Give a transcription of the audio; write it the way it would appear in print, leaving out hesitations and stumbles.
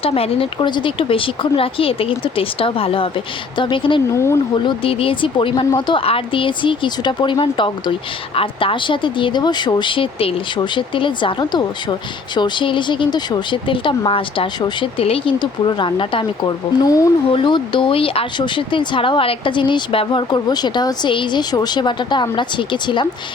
Marinate করে যদি একটু বেশিক্ষণ রাখি, এতে কিন্তু টেস্টটাও ভালো হবে। তো আমি এখানে নুন হলুদ দিয়ে দিয়েছি পরিমাণ মতো, আর দিয়েছি কিছুটা পরিমাণ টক দই, আর তার সাথে দিয়ে দেবো সর্ষের তেল। সর্ষের তেলে জানো তো, সর্ষে ইলিশে কিন্তু সর্ষের তেলটা মাস্ট, আর সর্ষের তেলেই কিন্তু পুরো রান্নাটা আমি করব। নুন হলুদ দই আর সর্ষের তেল ছাড়াও আরেকটা জিনিস ব্যবহার করব, সেটা হচ্ছে এই যে সর্ষে বাটাটা আমরা ছেঁকেছিলাম।